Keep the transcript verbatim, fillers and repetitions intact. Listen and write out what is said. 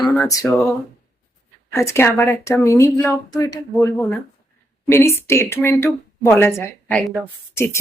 কেমন আছো? আজকে আবার একটা মিনি ব্লগ, তো এটা বলবো না, মিনি স্টেটমেন্টও বলা যায়, kind of.